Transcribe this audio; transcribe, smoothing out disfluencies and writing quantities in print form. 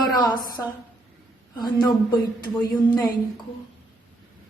Раса гнобить твою неньку.